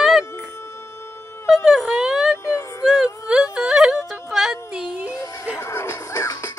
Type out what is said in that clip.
What the heck is this? This is funny.